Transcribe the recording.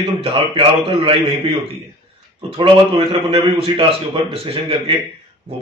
तो जहाँ प्यार होता है लड़ाई वहीं पे ही होती है। तो थोड़ा बहुत पवित्र पुण्य भी उसी टास्क के ऊपर डिस्कशन करके वो।